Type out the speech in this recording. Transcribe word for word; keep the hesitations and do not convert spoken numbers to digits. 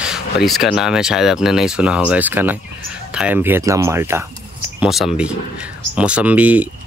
और इसका नाम है, शायद आपने नहीं सुना होगा, इसका नाम थाई वियतनाम माल्टा मौसम्बी। मौसम्बी।